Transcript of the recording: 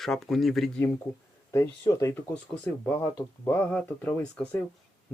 Шапку невредимку. Та й все, та й тако скосив багато, багато трави скосив.